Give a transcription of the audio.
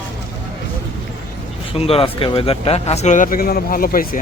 সুন্দর আজকের ওয়েদারটা, আজকের ওয়েদারটা কিন্তু আমরা ভালো পাইছি।